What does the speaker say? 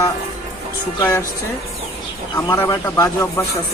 শুকায় আসছে। আমার আবার একটা বাজে অভ্যাস আছে।